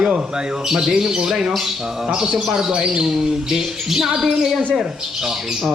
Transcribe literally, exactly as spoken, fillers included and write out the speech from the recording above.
Bayo. Madiin yung kulay, no? Oo. Tapos yung pardo ay yung D. Naka-D N A yan, sir. Okay. Oh.